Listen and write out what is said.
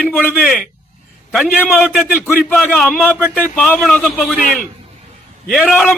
பொழுது தஞ்சை மாவட்டத்தில் குறிப்பாக அம்மாப்பேட்டை பாபநாசம் பகுதியில் ஏராளம்.